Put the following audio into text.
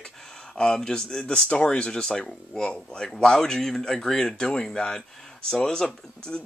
Just the stories are just like, whoa, like why would you even agree to doing that? So it was a.